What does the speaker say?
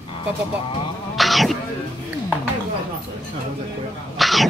パパパ。